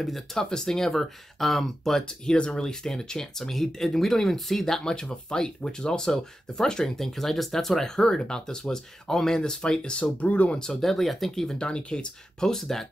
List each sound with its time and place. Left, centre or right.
0.0 s speech: centre
0.4 s speech: centre; by 10.6 s left
10.6 s speech: centre
11.5 s speech: left
12.4 s speech: centre